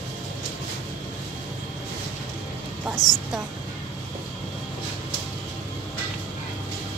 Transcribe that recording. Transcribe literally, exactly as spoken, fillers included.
Pasta.